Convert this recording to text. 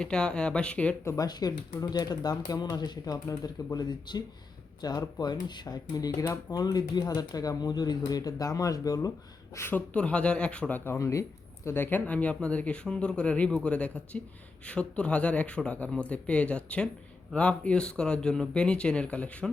এটা 22 ক্যারেট। তো 22 ক্যারেট অনুযায়ী এটার দাম কেমন আসে সেটা আপনাদেরকে বলে দিচ্ছি। 4.60 মিলিগ্রাম অনলি 2000 টাকা মজুরি ধরে এটার দাম আসবে হলো 70,100 টাকা অনলি। তো দেখেন, আমি আপনাদেরকে সুন্দর করে রিভিউ করে দেখাচ্ছি। 70,100 টাকার মধ্যে পেয়ে যাচ্ছেন রাফ ইউজ করার জন্য বেনি চেনের কালেকশন।